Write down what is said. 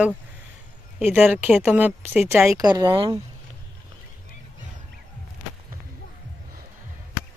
लोग इधर खेतों में सिंचाई कर रहे हैं।